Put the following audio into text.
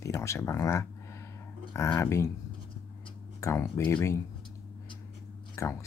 Thì nó sẽ bằng là A bình cộng B bình cộng.